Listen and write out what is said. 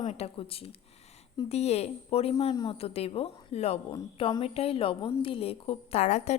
Tomato কুচি দিয়ে পরিমাণ মতো দেব লবণ। টমেটোয় লবণ দিলে খুব তাড়াতাড়ি।